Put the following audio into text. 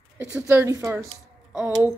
It's the 31st. Oh.